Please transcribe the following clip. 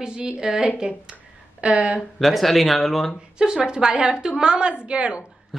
بيجي هيك. لا تسأليني على الألوان. شوف شو مكتوب عليها، مكتوب mama's girl.